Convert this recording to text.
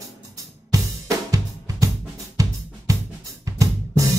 (no speech)